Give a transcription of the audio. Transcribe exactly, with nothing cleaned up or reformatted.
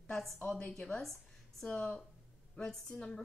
That's all they give us. So let's do number.